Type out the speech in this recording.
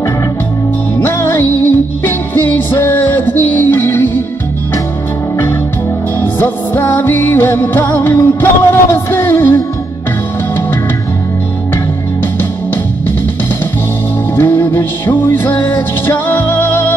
Najpiękniejsze dni zostawiłem tam kolorowe sny. Gdybyś ujrzeć chciał.